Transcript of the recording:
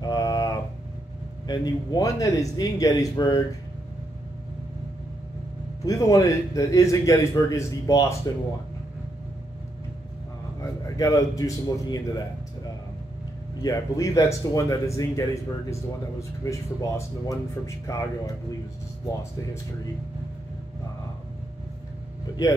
And the one that is in Gettysburg, I believe the one that is in Gettysburg is the Boston one. I gotta do some looking into that. Yeah, I believe that's the one that is in Gettysburg is the one that was commissioned for Boston. The one from Chicago, I believe, is lost to history. But yeah,